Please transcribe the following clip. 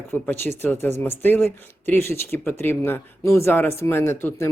Ви почистили та змастили. Трішечки потрібно. Ну, зараз у мене тут немає.